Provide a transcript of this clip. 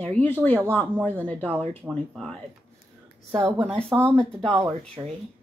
They're usually a lot more than $1.25. So when I saw them at the Dollar Tree,